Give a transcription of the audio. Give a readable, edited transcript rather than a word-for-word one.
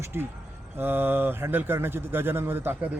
गोष्टी हँडल करण्याची गजाननमध्ये ताकद आहे.